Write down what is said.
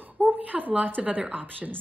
Or we have lots of other options.